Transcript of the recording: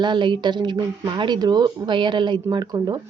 Light arrangement ಮಾಡಿದರು, ವಯರೆಲ್ಲ ಇದು ಮಾಡಿಕೊಂಡು.